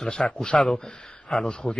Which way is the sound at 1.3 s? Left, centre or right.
Centre.